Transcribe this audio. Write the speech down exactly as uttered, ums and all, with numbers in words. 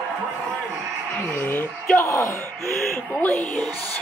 Yeah. Please.